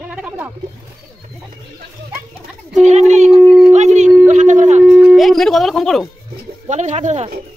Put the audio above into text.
এই তুমি একটু কথা বলা কম করো, বলে হাত ধরে।